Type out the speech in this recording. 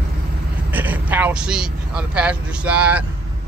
Power seat on the passenger side.